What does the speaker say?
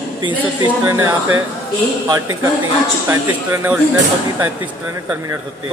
330 ट्रेनें यहाँ पे हाल्टिंग करती हैं, 33 ट्रेनें ओरिजिनेट होती हैं, 33 ट्रेनें टर्मिनेट होती हैं।